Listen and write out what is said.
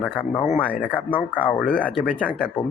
นะครับ น้องใหม่นะครับ น้องเก่าหรืออาจจะเป็นช่างตัดผม